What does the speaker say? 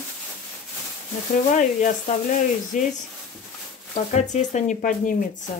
Накрываю и оставляю здесь, пока тесто не поднимется.